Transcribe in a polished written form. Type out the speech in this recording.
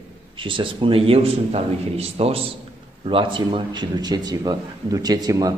și să spună: eu sunt al lui Hristos, luați-mă și duceți-mă.